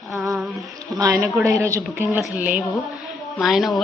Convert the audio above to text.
మా ఆయనకు కూడా ఈరోజు బుకింగ్లు అసలు లేవు. మా ఆయన.